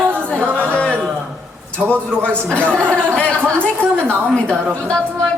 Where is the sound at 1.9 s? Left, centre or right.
Left.